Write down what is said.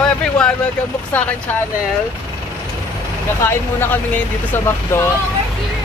Hello everyone! Welcome back sa akin channel. Kakain muna kami ngayon dito sa McDo. So, we're here.